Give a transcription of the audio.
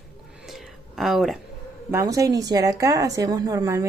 Ahora vamos a iniciar acá, hacemos normalmente.